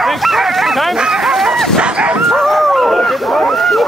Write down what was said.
Time.